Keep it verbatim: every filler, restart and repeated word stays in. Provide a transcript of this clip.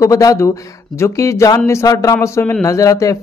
को बता दूं जो कि जान निसार ड्रामा शो में नजर आते हैं।